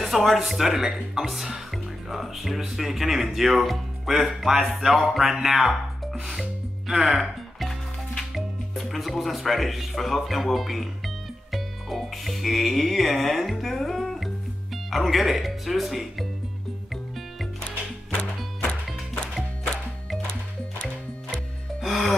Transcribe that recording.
It's so hard to study, like, oh my gosh, seriously, I can't even deal with myself right now. Principles and strategies for health and well-being. Okay, and I don't get it, seriously.